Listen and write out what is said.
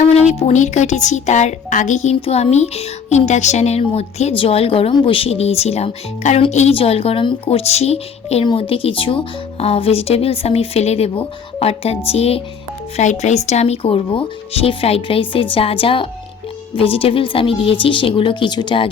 যেমন আমি পনির কাটেছি, তার আগে কিন্তু আমি ইন্ডাকশানের মধ্যে জল গরম বসিয়ে দিয়েছিলাম, কারণ এই জল গরম করছি, এর মধ্যে কিছু ভেজিটেবলস আমি ফেলে দেব। অর্থাৎ যে ফ্রাইড রাইসটা আমি করব সেই ফ্রাইড রাইসে যা যা ভেজিটেবলস আমি দিয়েছি সেগুলো কিছুটা।